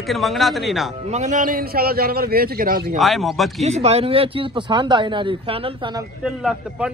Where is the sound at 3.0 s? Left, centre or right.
Centre.